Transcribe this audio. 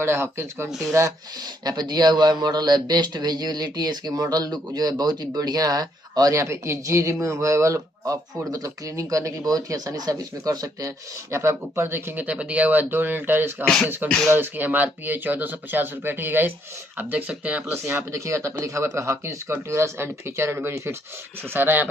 है हॉकिंस कंट्यूरा यहाँ पे दिया हुआ है मॉडल है, बेस्ट विजिबिलिटी, इसकी मॉडल लुक जो है बहुत ही बढ़िया है। और यहाँ पे easy removable of food, मतलब क्लीनिंग करने की बहुत ही आसानी से आप इसमें कर सकते हैं। यहाँ पे आप ऊपर देखेंगे तो यहाँ पे दिया हुआ है 2 लीटर इसका हॉकिंस कंट्यूरा, इसकी MRP है 1450 रुपये, ठीक है गाइस, आप देख सकते हैं। प्लस यहाँ पे देखिएगा तो लिखा हुआ है Hawkins Contoura and feature and benefits, इसका सारा यहाँ।